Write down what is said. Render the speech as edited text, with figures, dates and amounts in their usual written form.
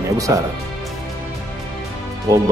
Ya busara.